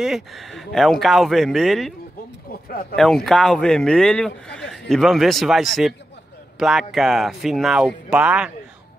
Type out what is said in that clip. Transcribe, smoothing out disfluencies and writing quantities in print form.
É um carro vermelho. É um carro vermelho. E vamos ver se vai ser placa final par.